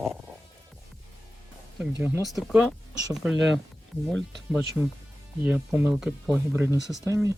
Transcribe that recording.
Так, діагностика Chevrolet Volt. Бачимо, є помилки по гібридній системі.